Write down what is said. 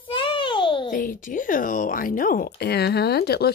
They do, I know. And it looks